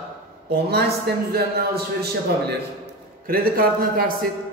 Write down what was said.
Online sistem üzerinden alışveriş yapabilir. Kredi kartına taksit.